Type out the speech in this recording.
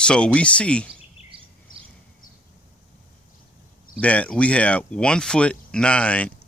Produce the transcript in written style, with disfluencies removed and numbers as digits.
So we see that we have 1 foot 9.